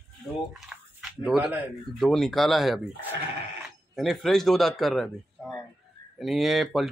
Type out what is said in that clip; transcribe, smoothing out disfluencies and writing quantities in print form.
दो दो निकाला है अभी। दो निकाला है अभी, यानी फ्रेश दो दांत कर रहा है अभी। हाँ। यानी ये।